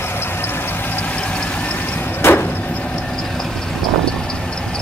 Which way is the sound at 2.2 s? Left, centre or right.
Left.